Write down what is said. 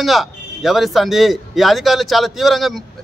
వ్యవహరిస్తుంది. ఈ అధికారులు చాలా తీవ్రంగా.